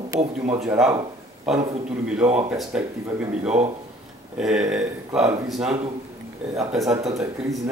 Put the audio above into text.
O povo, de um modo geral, para um futuro melhor, uma perspectiva bem melhor, claro, visando, apesar de tanta crise, né?